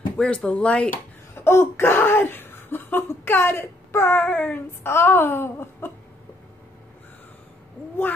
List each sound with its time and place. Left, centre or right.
0.2 s speech: centre
1.4 s speech: left
4.8 s speech: left